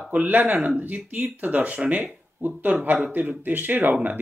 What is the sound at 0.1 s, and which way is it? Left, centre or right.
Speech, right.